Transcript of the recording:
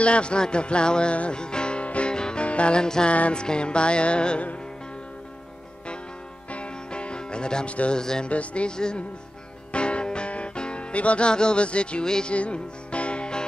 Laughs like the flowers Valentine's came by her. In the dumpsters and bus stations, people talk over situations.